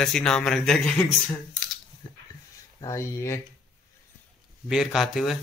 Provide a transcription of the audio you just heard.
ऐसी नाम रख दिया गैंगस्टर। आइए बेर खाते हुए।